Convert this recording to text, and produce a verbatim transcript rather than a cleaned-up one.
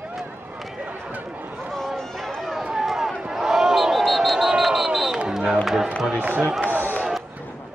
Number twenty-six.